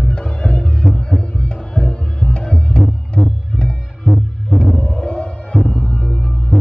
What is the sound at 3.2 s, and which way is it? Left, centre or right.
Music, centre.